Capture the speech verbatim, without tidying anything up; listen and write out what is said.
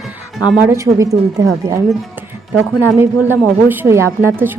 আমারও ছবি তুলতে হবে। আমি তখন আমি বললাম, অবশ্যই, আপনার তো।